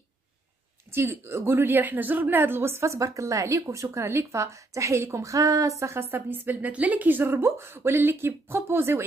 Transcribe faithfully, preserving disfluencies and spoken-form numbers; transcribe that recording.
تيقولوا لي حنا جربنا هذه الوصفة، تبارك الله عليك وشكرا لك. فتحيه لكم خاصة خاصة بالنسبة للبنات، لا اللي كيجربوا ولا اللي كي proposer.